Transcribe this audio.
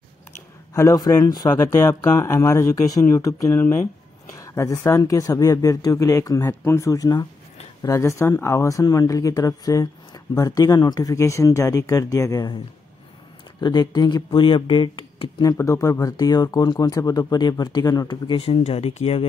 Hello friends, स्वागत है आपका MR education YouTube channel में। राजस्थान के सभी अभ्यर्थियों के लिए एक महत्वपूर्ण सूचना, राजस्थान आवासन मंडल की तरफ से भर्ती का नोटिफिकेशन जारी कर दिया गया है। तो देखते हैं कि पूरी अपडेट, कितने पदों पर भर्ती है और कौन कौन से पदों पर यह भर्ती का नोटिफिकेशन जारी किया गया।